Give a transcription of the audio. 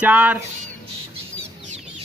4।